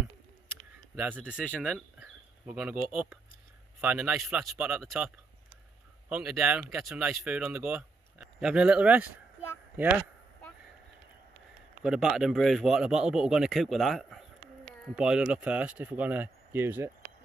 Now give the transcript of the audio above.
There's the decision then. We're going to go up, find a nice flat spot at the top, hunker down, get some nice food on the go. You having a little rest? Yeah. Yeah? Yeah. Got a battered and bruised water bottle, but we're going to cook with that. No. And boil it up first if we're going to use it.